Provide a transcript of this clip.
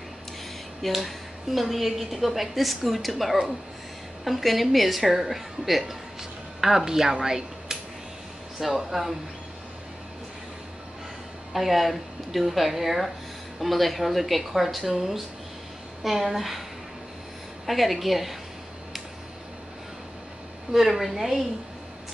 Yeah, Malia get to go back to school tomorrow. I'm gonna miss her, but I'll be all right. So, I gotta do her hair. I'm gonna let her look at cartoons. And I gotta get little Renee.